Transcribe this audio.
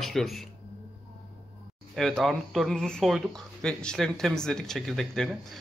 Başlıyoruz. Evet, armutlarımızı soyduk ve içlerini temizledik, çekirdeklerini.